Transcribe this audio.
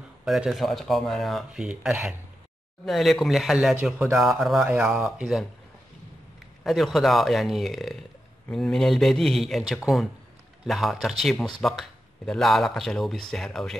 ولا تنسوا أن تبقوا معنا في الحل. عدنا إليكم لحل هذه الخدعة الرائعة. إذن هذه الخدعة يعني من البديهي أن تكون لها ترتيب مسبق، إذا لا علاقة له بالسحر أو شيء.